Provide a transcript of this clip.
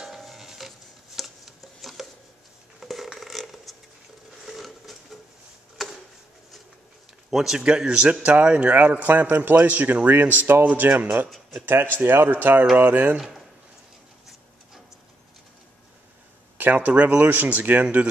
Once you've got your zip tie and your outer clamp in place, you can reinstall the jam nut. Attach the outer tie rod in. Count the revolutions again, do the